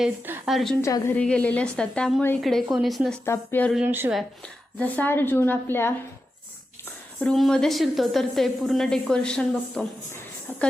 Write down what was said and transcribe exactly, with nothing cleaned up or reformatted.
अर्जुनच्या घरी गेलेले असतात, त्यामुळे इकडे कोणीच नसतं अप्पी अर्जुनशिवाय. जसा अर्जुन आपल्या रूममध्ये शिरतो तर ते पूर्ण डेकोरेशन बघतो.